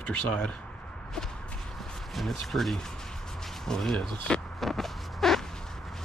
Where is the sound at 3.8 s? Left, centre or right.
Centre.